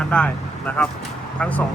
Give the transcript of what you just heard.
ได้นะครับ ทั้งสอง